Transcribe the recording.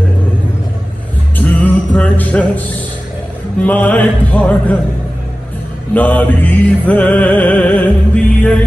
To purchase my pardon, not even the